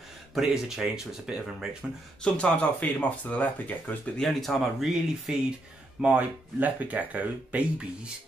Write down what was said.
But it is a change, so it's a bit of enrichment. Sometimes I'll feed them off to the leopard geckos, but the only time I really feed my leopard gecko babies